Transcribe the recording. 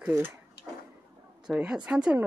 저희 산책로.